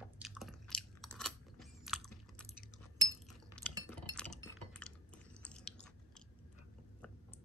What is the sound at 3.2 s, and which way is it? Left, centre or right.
Cutlery, centre.